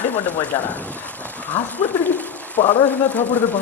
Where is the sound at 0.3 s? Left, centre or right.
Left.